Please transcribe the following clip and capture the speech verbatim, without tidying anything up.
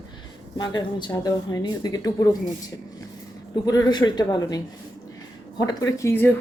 মাকে এখন চা দেওয়া হয়নি, ওদিকে টুপুরও ঘুমোচ্ছে, টুপুরেরও শরীরটা ভালো নেই। হঠাৎ করে কী যে।